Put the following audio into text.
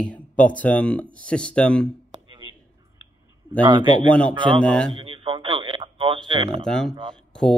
Bottom system. Then you've got one option there. Turn that down. Call.